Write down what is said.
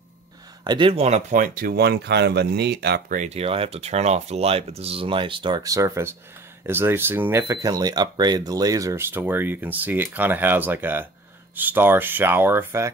I did want to point to one kind of a neat upgrade here. I have to turn off the light, but this is a nice dark surface. Is they significantly upgraded the lasers to where you can see it kind of has like a star shower effect.